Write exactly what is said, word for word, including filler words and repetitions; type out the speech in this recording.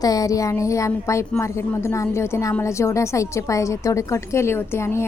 तयारी. आणि हे आम्ही पाईप मार्केटमधून आणले होते आणि आम्हाला जेवढ्या साईजचे पाहिजे तेवढे कट केले होते आणि.